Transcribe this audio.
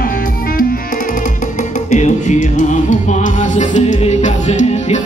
Eu te amo, mas eu sei que a gente